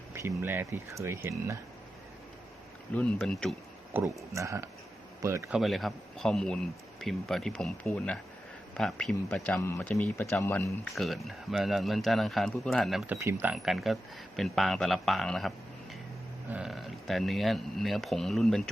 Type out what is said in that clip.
พิมพ์แรกที่เคยเห็นนะ รุ่นบรรจุกรุนะฮะ เปิดเข้าไปเลยครับ ข้อมูลพิมพ์ไปที่ผมพูดนะ พระพิมพ์ประจำมันจะมีประจำวันเกิดวันจันทร์อังคารพุธพฤหัสนะมันจะพิมพ์ต่างกันก็เป็นปางแต่ละปางนะครับ แต่เนื้อผงรุ่นบรรจุ